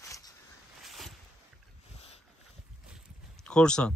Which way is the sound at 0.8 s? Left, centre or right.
Centre.